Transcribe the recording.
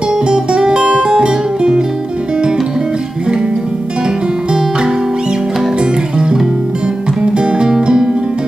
(no speech)